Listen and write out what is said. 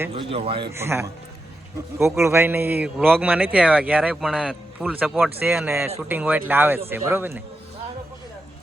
જોજો વાયર પગમાં. ગોકુળભાઈ ને એ વ્લોગમાં નથી આવ્યા ક્યારેય, પણ ફૂલ સપોર્ટ છે અને શૂટિંગ હોય એટલે આવે જ છે, બરોબર ને?